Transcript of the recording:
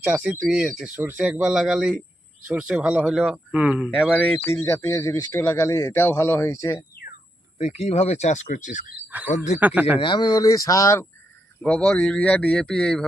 চাষি তুই আছিস, সর্ষে একবার লাগালি সর্ষে ভালো হলো, হুম হুম। এবারে এই তিল জাতীয় জিনিসটা লাগালি এটাও ভালো হয়েছে, তুই কিভাবে চাষ করছিস পদ্ধতি কি জানি? আমি বলি সার, গোবর, ইউরিয়া, ডিএপি এইভাবে।